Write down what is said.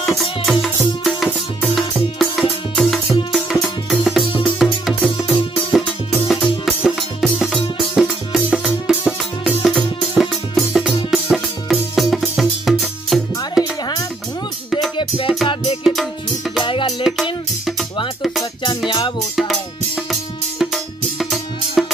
अरे यहाँ घूस दे के, पैसा दे के तू छूट जाएगा, लेकिन वहां तो सच्चा न्याय होता है।